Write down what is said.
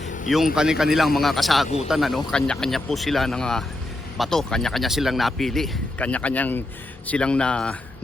Yung kanilang mga kasagutan, ano, kanya-kanya po sila ng bato, kanya-kanya silang napili, kanya-kanyang silang na.